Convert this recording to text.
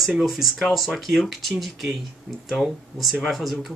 Ser meu fiscal, só que eu que te indiquei. Então você vai fazer o que eu